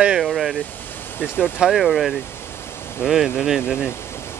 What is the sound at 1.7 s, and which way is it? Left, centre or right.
Speech, centre.